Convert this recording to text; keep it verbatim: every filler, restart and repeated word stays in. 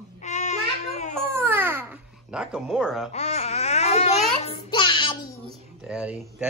Nakamura. Nakamura? Against Daddy. Daddy. Daddy.